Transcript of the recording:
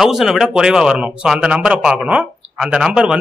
1000 விட குறைவா வரணும். ஸோ அந்த நம்பரை பார்க்கணும். அந்த நம்பர்.